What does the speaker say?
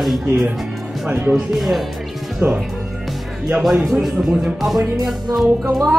Маленькое усилие. Что? Я боюсь. Мы будем абонемент на Укла.